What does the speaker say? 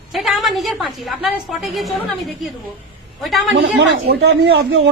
সেটা আমার নিজের পাঁচিল, আপনার স্পটে গিয়ে চলুন, আমি দেখিয়ে দেবো। ওইটা আমার নিজের পাঁচিল। ওইটা নিয়ে আজকে।